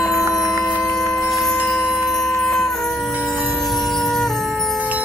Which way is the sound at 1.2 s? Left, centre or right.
Centre.